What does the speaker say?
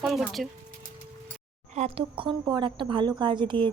Phone করছে। এতক্ষণ পর একটা ভালো কাজ দিয়ে।